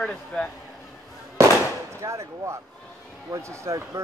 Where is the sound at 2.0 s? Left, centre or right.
Right.